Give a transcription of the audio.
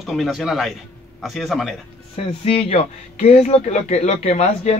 Combinación al aire, así de esa manera. Sencillo. ¿Qué es lo que más llena?